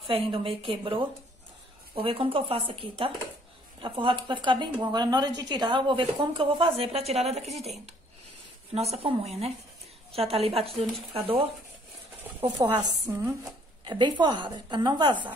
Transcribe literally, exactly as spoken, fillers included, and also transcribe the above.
O ferrinho do meio quebrou. Vou ver como que eu faço aqui, tá? Pra forrar aqui vai ficar bem bom. Agora, na hora de tirar, eu vou ver como que eu vou fazer pra tirar ela daqui de dentro. Nossa pamonha, né? Já tá ali batido no liquidificador. Vou forrar assim. É bem forrada, pra não vazar.